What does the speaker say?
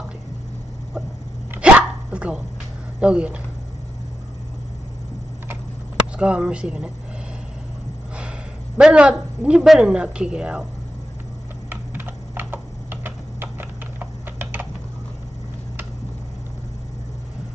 It. What? Ha! Let's go. No good. Let's go. I'm receiving it. You better not kick it out.